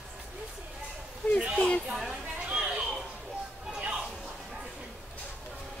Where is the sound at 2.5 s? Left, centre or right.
Centre.